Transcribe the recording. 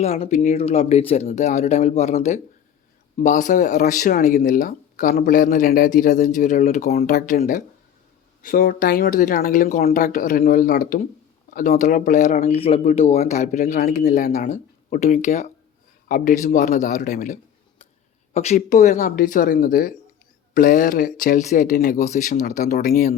ആണ് പിന്നീടുള്ള അപ്ഡേറ്റ്സ് വരുന്നത്. ആ ഒരു ടൈമിൽ പറഞ്ഞത് ബാസ റഷ് കാണിക്കുന്നില്ല, കാരണം പ്ലെയറിന് 2025 വരെയുള്ളൊരു കോൺട്രാക്റ്റ് ഉണ്ട്. സോ ടൈം എടുത്തിട്ടാണെങ്കിലും കോൺട്രാക്ട് റിന്യൂവൽ നടത്തും. അതുമാത്രമല്ല പ്ലെയർ ആണെങ്കിൽ ക്ലബ്ബ് വിട്ട് പോകാൻ താല്പര്യം കാണിക്കുന്നില്ല എന്നാണ് ഒട്ടുമിക്ക അപ്ഡേറ്റ്സും പറഞ്ഞത് ആ ഒരു ടൈമിൽ. പക്ഷേ ഇപ്പോൾ വരുന്ന അപ്ഡേറ്റ്സ് പറയുന്നത് പ്ലെയർ ചെൽസിയായിട്ട് നെഗോസിയേഷൻ നടത്താൻ തുടങ്ങിയെന്ന്.